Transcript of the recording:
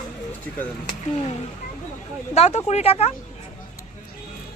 ঠিক আছে। দাও তো 20 টাকা।